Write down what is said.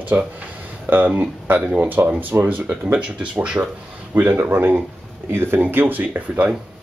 At any one time. So whereas a conventional dishwasher, we'd end up running either feeling guilty every day.